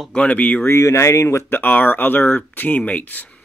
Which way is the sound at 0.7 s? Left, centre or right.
Left.